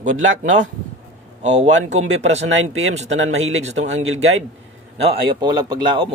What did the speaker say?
Good luck, no? O 1 kumbi para sa 9 PM sa tanan mahilig sa tong angle guide. No, ayo pa walang paglaom.